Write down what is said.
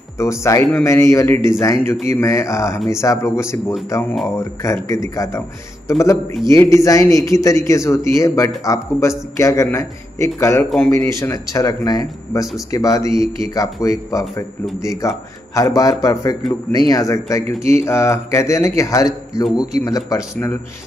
तो साइड में मैंने ये वाली डिज़ाइन जो कि मैं हमेशा आप लोगों से बोलता हूँ और करके दिखाता हूँ, तो मतलब ये डिज़ाइन एक ही तरीके से होती है, बट आपको बस क्या करना है, एक कलर कॉम्बिनेशन अच्छा रखना है बस। उसके बाद ये केक आपको एक परफेक्ट लुक देगा। हर बार परफेक्ट लुक नहीं आ सकता, क्योंकि कहते हैं ना कि हर लोगों की मतलब पर्सनल।